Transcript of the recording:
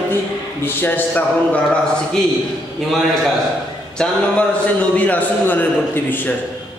প্রতি বিশ্বাস স্থাপন করাটা হচ্ছে কি ইমানের কাজ। 4 নম্বর হচ্ছে নবী রাসূলগণের প্রতি বিশ্বাস।